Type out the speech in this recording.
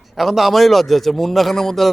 এখন তো আমারই লজ্জা হচ্ছে, মুন্না খানের মধ্যে।